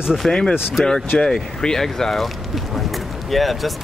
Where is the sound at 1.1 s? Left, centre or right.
Centre.